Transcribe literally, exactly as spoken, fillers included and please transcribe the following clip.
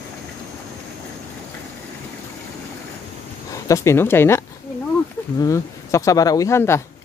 Tos pinuh caina? Pinuh. Hmm. Sok sabaraha uihan tah?